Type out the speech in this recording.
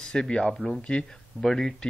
इससे भी आप लोगों की बड़ी।